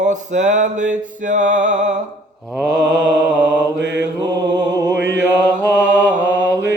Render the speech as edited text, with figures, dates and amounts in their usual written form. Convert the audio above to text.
Оселиться. Алілуя,